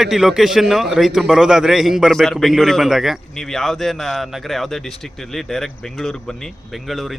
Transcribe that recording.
ಈ ಲೊಕೇಶನ್ ರೈತರು ಬರೋದಾದ್ರೆ ಹಿಂಗೆ ಬರಬೇಕು ಬೆಂಗಳೂರಿಗೆ ಬಂದಾಗ? ನೀವು ಯಾವುದೇ ನಗರ, ಯಾವುದೇ ಡಿಸ್ಟ್ರಿಕ್ಟ್ ಇರಲಿ, ಡೈರೆಕ್ಟ್ ಬೆಂಗಳೂರಿಗೆ ಬನ್ನಿ. ಬೆಂಗಳೂರಿಂದ.